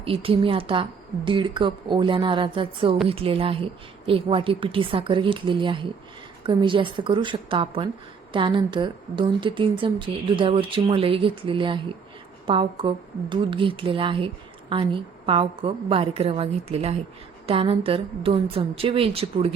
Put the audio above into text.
इथे मी आता 1.5 कप ओल्या नारळाचा चव घेतलेला आहे. 1 वाटी पिठी साखर घेतलेली आहे, कमी जास्त करू शकता आपण. त्यानंतर 2 ते 3 चमचे दुधावरची मलई घेतलेली आहे. पाव कप दूध घेतलेला आहे आणि पाव कप बारीक रवा घेतलेला आहे. त्यानंतर 2 चमचे वेलची पूड.